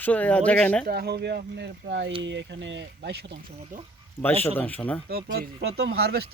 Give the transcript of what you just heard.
জায়গায় না? মরিচটা হবে আপনার প্রায় এখানে 22 শতাংশ মতো। 22 শতাংশ না? তো প্রথম হারভেস্ট।